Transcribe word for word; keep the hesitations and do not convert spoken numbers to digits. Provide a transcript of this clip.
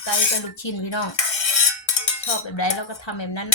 ไก่กับลูกชิ้นพี่น้อง ชอบแบบใดเราก็ทำแบบนั้น